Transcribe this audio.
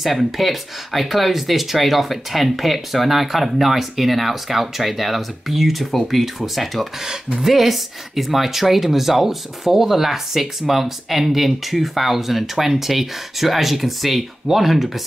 Pips. I closed this trade off at 10 pips, so a nice kind of nice in and out scalp trade there. That was a beautiful, beautiful setup. This is my trading results for the last 6 months ending 2020. So as you can see, 100%